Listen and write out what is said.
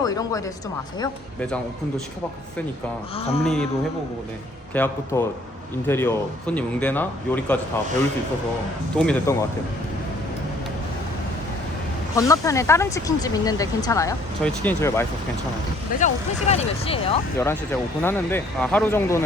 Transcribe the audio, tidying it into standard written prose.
이런 거에 대해서 좀 아세요? 매장 오픈도 시켜봤으니까 감리도 해보고 네. 계약부터 인테리어, 손님 응대나 요리까지 다 배울 수 있어서 도움이 됐던 것 같아요. 건너편에 다른 치킨집 있는데 괜찮아요? 저희 치킨이 제일 맛있어서 괜찮아요. 매장 오픈 시간이 몇 시예요? 11시 제가 오픈하는데 하루 정도는.